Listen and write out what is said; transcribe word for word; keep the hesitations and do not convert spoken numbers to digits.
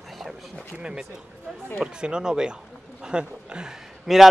Ay, a ver, aquí me meto, porque si no, no veo. Mira.